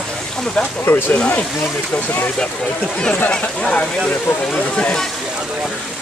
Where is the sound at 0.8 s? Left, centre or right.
Left.